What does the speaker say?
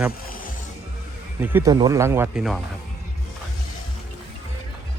ครับ นี่คือถนนหลังวัดพี่น้องครับ